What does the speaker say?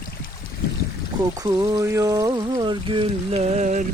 Kokuyor güller.